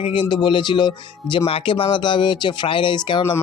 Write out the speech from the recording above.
কিন্তু বলেছিল যে মাকে বানাতে হবে হচ্ছে ফ্রাইড রাইস, কেননা।